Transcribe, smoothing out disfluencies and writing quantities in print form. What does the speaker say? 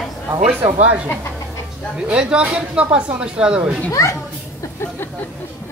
Arroz selvagem? Então aquele que nós passamos na estrada hoje.